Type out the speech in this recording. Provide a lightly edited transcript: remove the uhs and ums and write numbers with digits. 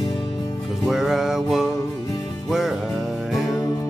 'Cause where I was is where I am.